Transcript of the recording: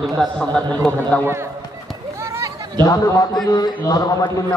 Team का शानदार खेल को खेलता हुआ। जहां पे बात करेंगे लोहरगमा टीम में।